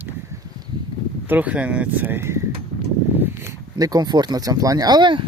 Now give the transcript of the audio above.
Трохи не цей. Некомфортно в цьому плані. Але.